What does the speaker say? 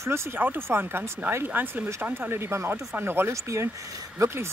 Flüssig Auto fahren kannst und all die einzelnen Bestandteile, die beim Autofahren eine Rolle spielen, wirklich.